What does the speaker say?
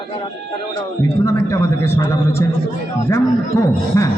এই টুর্নামেন্টে আমাদেরকে সহায়তা করেছেন র্যামকো। হ্যাঁ।